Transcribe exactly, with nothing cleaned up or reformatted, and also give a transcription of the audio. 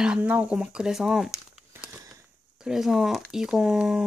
안 나오고 막 그래서 그래서 이거.